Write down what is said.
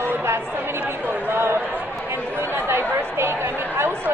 That so many people love and doing a diverse take. I mean, I was so